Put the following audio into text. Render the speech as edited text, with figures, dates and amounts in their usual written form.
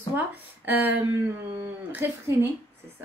Soit réfréné, c'est ça.